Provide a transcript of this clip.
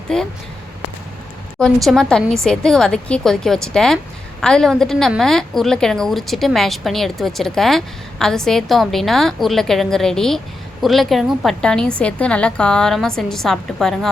கொஞ்சமாக தண்ணி சேர்த்து வதக்கி கொதிக்க வச்சுட்டேன். அதில் வந்துட்டு நம்ம உருளைக்கிழங்கு உரிச்சிட்டு மேஷ் பண்ணி எடுத்து வச்சுருக்கேன். அதை சேர்த்தோம் அப்படின்னா உருளைக்கிழங்கு ரெடி. உருளைக்கிழங்கும் பட்டாணியும் சேர்த்து நல்லா காரமாக செஞ்சு சாப்பிட்டு பாருங்கள்.